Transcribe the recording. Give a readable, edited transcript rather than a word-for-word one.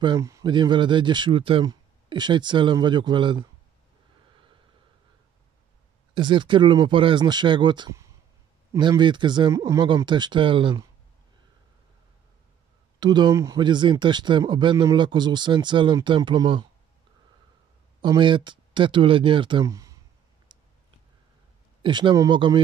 Hogy én veled egyesültem, és egy szellem vagyok veled. Ezért kerülöm a paráznaságot, nem vétkezem a magam teste ellen. Tudom, hogy az én testem a bennem lakozó Szent Szellem temploma, amelyet te tőled nyertem, és nem a magamé.